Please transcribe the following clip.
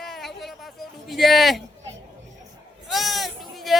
આવતો પાછો ડૂબી જાય. ડૂબી જાય.